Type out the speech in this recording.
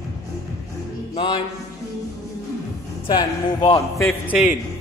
9, 10, move on. 15.